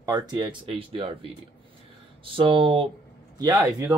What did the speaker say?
RTXHDR video. So yeah, if you don't